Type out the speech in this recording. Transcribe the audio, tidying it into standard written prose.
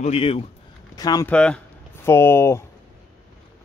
VW camper for